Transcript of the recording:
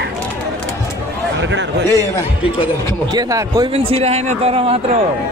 Yeah, man. Big brother, come on. के थाहा, कोही पनि छिराएन तर मात्र।